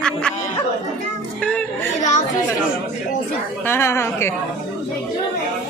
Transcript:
ఇది office. Okay.